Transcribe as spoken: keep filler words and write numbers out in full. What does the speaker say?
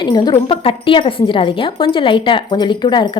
நீங்கள் வந்து ரொம்ப கட்டியாக பிசைஞ்சிடாதீங்க, கொஞ்சம் லைட்டாக கொஞ்சம் லிக்விடாக இருக்கிற.